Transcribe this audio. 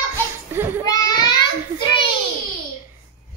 It's round 3.